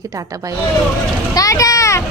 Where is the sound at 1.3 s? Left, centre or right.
Left.